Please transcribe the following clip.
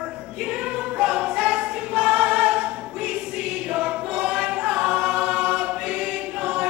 You protest too much. We see your point of ignore.